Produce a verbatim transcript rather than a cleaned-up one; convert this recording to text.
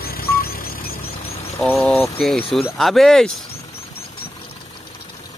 Oke, sudah habis.